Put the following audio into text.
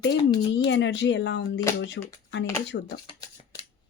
అంటే మీ ఎనర్జీ ఎలా ఉంది ఈరోజు అనేది చూద్దాం.